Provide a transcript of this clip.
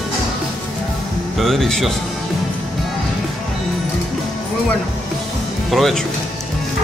Qué delicioso. Muy bueno. Provecho.